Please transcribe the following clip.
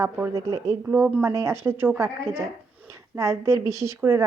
কাপড় দেখলে এগুলো মানে আসলে চোখ আটকে যায়। নারীদের বিশেষ করে।